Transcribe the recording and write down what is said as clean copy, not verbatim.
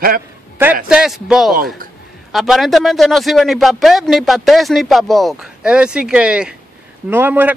Peptest Bulk. Aparentemente no sirve ni para Pep, ni para Test, ni para Bulk. Es decir que no es muy